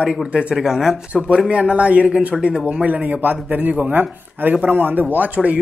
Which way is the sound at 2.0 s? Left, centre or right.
Centre.